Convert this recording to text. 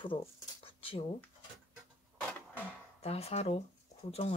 앞으로 붙이고 나사로 고정을.